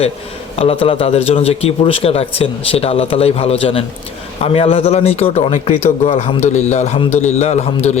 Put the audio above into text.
আল্লাহ তাআলা তাদের জন্য যে কী পুরস্কার রাখছেন সেটা আল্লাহ তাআলাই ভালো জানেন। আমি আল্লাহ তাআলার নিকট অনেক কৃতজ্ঞ। আলহামদুলিল্লাহ, আলহামদুলিল্লাহ, আলহামদুলিল্লাহ।